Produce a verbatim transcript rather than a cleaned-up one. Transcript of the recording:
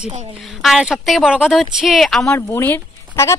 আর সব থেকে বড় কথা হচ্ছে আমার বোনের টাকা।